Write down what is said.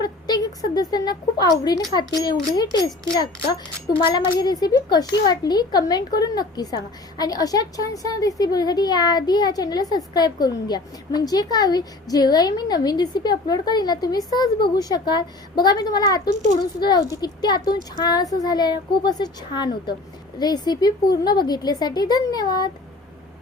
प्रत्येक सदस्यांना खूप आवडीने खातील एवढे हे टेस्टी लागतं. तुम्हाला माझी रेसिपी कशी वाटली कमेंट करून नक्की सांगा आणि अशाच छान छान रेसिपीसाठी याआधी या चॅनलला सबस्क्राईब करून घ्या. म्हणजे काय होईल, जेव्हाही मी नवीन रेसिपी अपलोड करेन ना, तुम्ही सहज बघू शकाल. बघा, मी तुम्हाला आतून तोडून सुद्धा दाखवते, किती आतून छान असं झालं आहे. खूप असं छान होतं. रेसिपी पूर्ण बघितल्यासाठी धन्यवाद.